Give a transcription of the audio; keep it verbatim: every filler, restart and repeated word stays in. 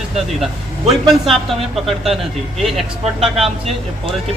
નથી થતા. કોઈ પણ સાપ તમે પકડતા નથી, એ એક્સપર્ટના કામ છે, એ ફોરેસ્ટ.